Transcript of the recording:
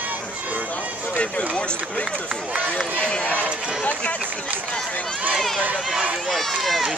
What they do, wash the bleachers for? I've got some stuff. What did I got to give your wife?